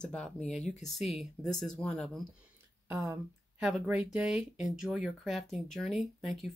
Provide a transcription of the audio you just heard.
About me. As you can see, this is one of them. Have a great day. Enjoy your crafting journey. Thank you.